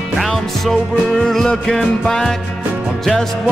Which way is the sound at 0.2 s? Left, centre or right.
Centre.